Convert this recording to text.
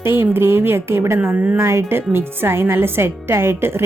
മുട്ടയും ഗ്രേവിയൊക്കെ ഇവിടെ നന്നായിട്ട് മിക്സായി നല്ല സെറ്റായിട്ട്.